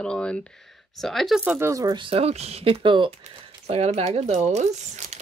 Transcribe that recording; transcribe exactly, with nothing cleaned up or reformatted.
On. So I just thought those were so cute. So I got a bag of those.